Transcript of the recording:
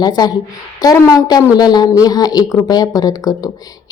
आहे, तर मग त्या मुलाला मी हा 1 रुपया परत करतो.